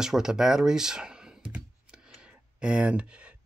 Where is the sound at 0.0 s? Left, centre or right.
Centre.